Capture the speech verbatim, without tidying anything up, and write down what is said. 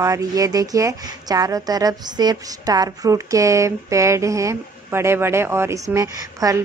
और ये देखिए चारों तरफ सिर्फ स्टार फ्रूट के पेड़ हैं बड़े बड़े, और इसमें फल।